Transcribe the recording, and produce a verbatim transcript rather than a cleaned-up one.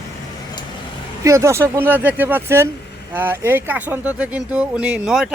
প্রিয় দর্শক বন্ধুরা, দেখতে পাচ্ছেন আহ, এই কাসন্ততে কিন্তু উনি নয়টা।